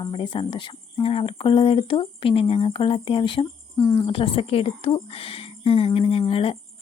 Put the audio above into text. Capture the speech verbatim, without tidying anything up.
നമ്മുടെ സന്തോഷം. അങ്ങനെ അവർക്കുള്ളതെടുത്തു, പിന്നെ ഞങ്ങൾക്കുള്ള അത്യാവശ്യം ഡ്രസ്സൊക്കെ എടുത്തു. അങ്ങനെ ഞങ്ങൾ.